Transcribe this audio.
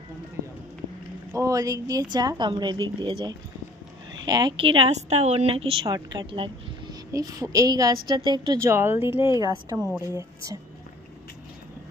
ও ওদিক দিয়ে যাক, আমরা এদিক দিয়ে যাই। একই রাস্তা, ওর নাকি শর্টকাট লাগে। এই গাছটাতে একটু জল দিলে এই গাছটা মরে যাচ্ছে।